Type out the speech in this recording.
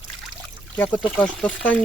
Як ото кажуть, останній.